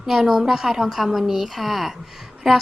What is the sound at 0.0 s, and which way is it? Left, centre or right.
A woman's voice, centre.